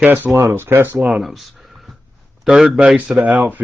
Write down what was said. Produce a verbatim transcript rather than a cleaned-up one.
Castellanos, Castellanos. Third base to the outfield.